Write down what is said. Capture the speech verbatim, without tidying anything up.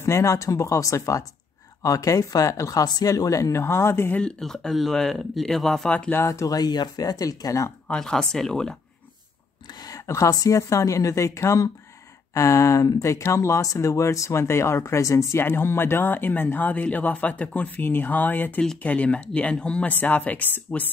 اثنيناتهم بقوا صفات، okay. فالخاصية الأولى أنه هذه الإضافات لا تغير فئة الكلام، هاي الخاصية الأولى. الخاصية الثانية أنه they come um, they come last in the words when they are present، يعني هم دائما هذه الإضافات تكون في نهاية الكلمة لأن هم suffix.